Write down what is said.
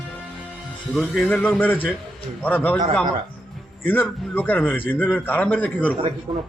সুরজকে ইন্দের লোক মেরেছে, ওরা ভেবেছে যে আমার ইন্দের লোকেরা মেরেছে, ইন্দের কারা মেরেছে কী করবো? তারা কি কোনো